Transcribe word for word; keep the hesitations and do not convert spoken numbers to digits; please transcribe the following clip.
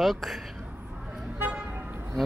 Так.